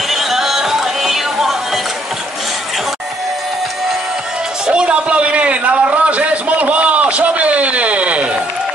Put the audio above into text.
Un aplaudiment a l'arròs és molt bo, som-hi!